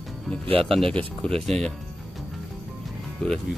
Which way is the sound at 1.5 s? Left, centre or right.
Centre.